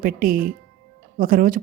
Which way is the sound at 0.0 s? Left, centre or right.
Right.